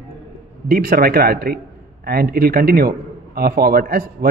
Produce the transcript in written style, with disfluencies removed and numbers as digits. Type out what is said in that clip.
Deep cervical artery, and it will continue forward as